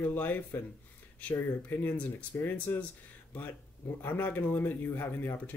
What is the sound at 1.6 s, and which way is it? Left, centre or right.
Speech, left.